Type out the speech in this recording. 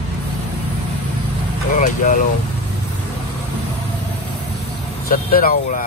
Rất là dơ luôn. Xịt tới đâu là.